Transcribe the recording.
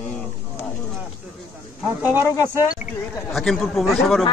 হ্যাঁ, তবারক আছে। হাকিমপুর পৌরসভার।